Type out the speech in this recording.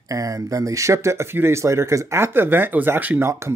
And then they shipped it a few days later because at the event, it was actually not